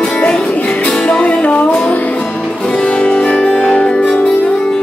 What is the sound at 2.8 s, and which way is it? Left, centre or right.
Music, left.